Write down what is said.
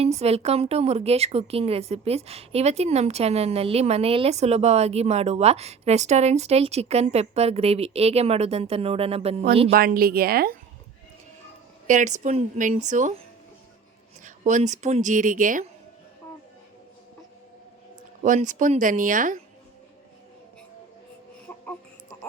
Friends, welcome to Murugesh cooking recipes. ಇವತ್ತಿನ ನಮ್ಮ ಚಾನಲ್ನಲ್ಲಿ ಮನೆಯಲ್ಲೇ ಸುಲಭವಾಗಿ ಮಾಡುವ restaurant style chicken pepper gravy ಹೇಗೆ ಮಾಡೋದಂತ ನೋಡೋಣ ಬನ್ನಿ. ಒಂದು ಬಾಣಲಿಗೆ 2 ಸ್ಪೂನ್ ಮೆಣಸು, 1 ಸ್ಪೂನ್ ಜೀರಿಗೆ, 1 ಸ್ಪೂನ್ ಧನಿಯಾ.